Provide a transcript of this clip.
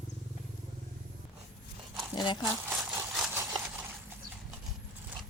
นี่นะคะ